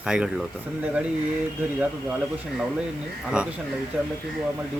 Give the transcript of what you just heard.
काय घडलं होतं? संध्याकाळी हे घरी जात होतो, आलोकेशन लावलं यांनी. आलोकेशनला विचारलं की बुवा आम्हाला.